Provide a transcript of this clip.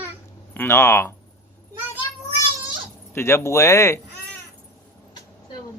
हा. तुझ्या बुवा आहे.